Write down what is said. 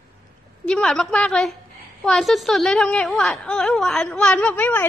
ยิ้มหวานมากๆเลย หวานสุดๆเลยทำไงหวานเออหวานหวานแบบไม่ไหว